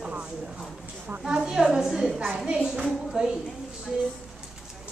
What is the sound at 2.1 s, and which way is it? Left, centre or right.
Speech, centre.